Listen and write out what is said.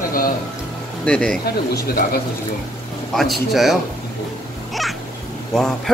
애가 네네. 850에 나가서 지금. 아, 진짜요? 와.